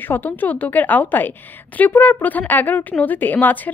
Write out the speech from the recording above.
স্বতন্ত্র উদ্যোগের আওতায় ত্রিপুরার প্রধান 11টি নদীতে মাছের।